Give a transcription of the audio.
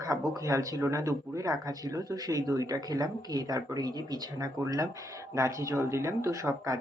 খাবো খেয়াল ছিল না, দুপুরে রাখা ছিল, তো সেই দইটা খেলাম। খেয়ে তারপরে এই যে বিছানা করলাম, গাছে জল দিলাম, তো সব কাজ।